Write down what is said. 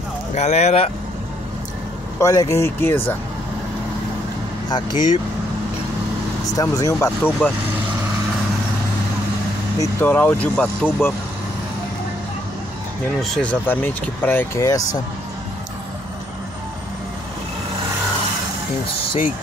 Galera, olha que riqueza. Aqui estamos em Ubatuba, litoral de Ubatuba. Eu não sei exatamente que praia que é essa. Eu sei.